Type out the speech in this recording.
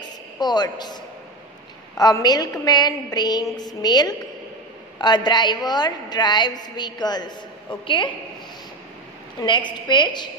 Pots. A milkman brings milk. A driver drives vehicles. Okay. Next page.